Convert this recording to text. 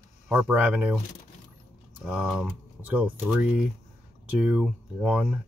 Harper Avenue. Let's go. 3, 2, 1.